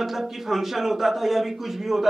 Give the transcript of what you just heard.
मतलब कि फंक्शन होता था या भी कुछ भी होता।